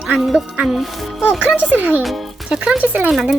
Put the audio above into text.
안 녹, 안. Crunchy 슬라임. 제가 crunchy 슬라임 만든.